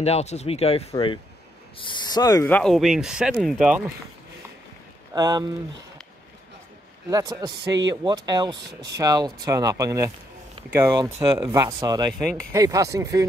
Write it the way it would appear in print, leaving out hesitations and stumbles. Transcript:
Out as we go through. So that all being said and done, let us see what else shall turn up. I'm going to go on to that side, I think. Okay, passing through